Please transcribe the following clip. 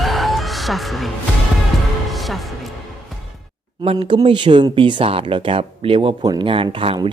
Suffering. Suffering. มันก็ไม่เชิงปีศาจหรอกครับ เรียกว่าผลงานทางวิ